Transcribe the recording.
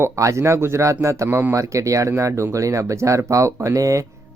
આજના ગુજરાતના તમામ માર્કેટ યાર્ડના ડુંગળીના બજાર ભાવ અને